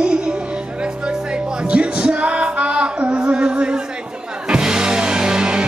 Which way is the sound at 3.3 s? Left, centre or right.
Right.